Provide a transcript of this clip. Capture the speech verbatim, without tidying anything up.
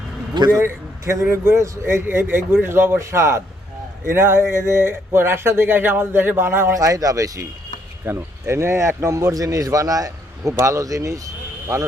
গুড়ের, খেজুরের গুড়ের এই এই- এই গুড়ের জবর স্বাদ। এনা এদের রাস্তা থেকে এসে আমাদের দেশে বানায় অনেক। চাহিদা বেশি। কেন? এনে এক নম্বর জিনিস বানায়, খুব ভালো জিনিস মানুষ।